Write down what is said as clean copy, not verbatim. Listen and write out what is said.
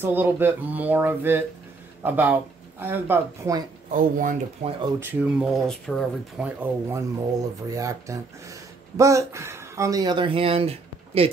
A little bit more of it, about 0.01 to 0.02 moles per every 0.01 mole of reactant. But on the other hand, it's